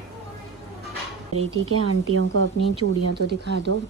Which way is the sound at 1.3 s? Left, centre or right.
Right.